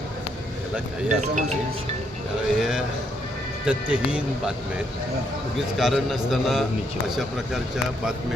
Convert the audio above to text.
याला काही अर्थ नाही. त्याला हे तथ्यहीन बातम्या आहेत. उगीच कारण नसताना अशा प्रकारच्या बातम्या.